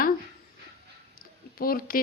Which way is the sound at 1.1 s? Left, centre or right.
Left.